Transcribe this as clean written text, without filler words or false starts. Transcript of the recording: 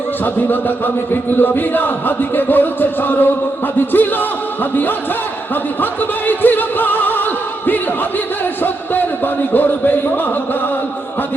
স্বাধীনতা কামী বিপ্লবীরা হাদিকে করছে স্মরণ। হাদি ছিল, হাদি আছে, হাদি থাকবেই চিরকাল। বীর হাদিদের সত্যের বাণী গড়বেই মহাকাল। হাদি।